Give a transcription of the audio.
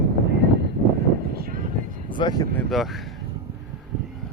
Західний дах.